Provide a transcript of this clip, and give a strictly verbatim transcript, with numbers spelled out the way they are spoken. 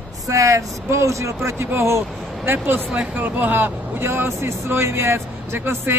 Se vzbouřil proti Bohu, neposlechl Boha, udělal si svoji věc, řekl si,